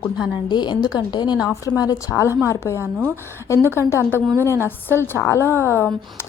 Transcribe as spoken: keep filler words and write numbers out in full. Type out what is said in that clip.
అనుకుంటున్నానండి. ఎందుకంటే నేను ఆఫ్టర్ మ్యారేజ్ చాలా మారిపోయాను. ఎందుకంటే అంతకుముందు నేను అస్సలు చాలా.